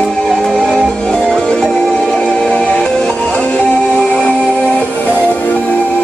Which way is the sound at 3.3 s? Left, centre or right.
Left.